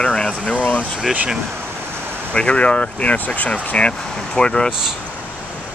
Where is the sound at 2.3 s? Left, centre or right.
Left.